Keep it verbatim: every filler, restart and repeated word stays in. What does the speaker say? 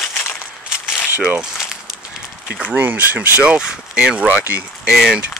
So he grooms himself and Rocky and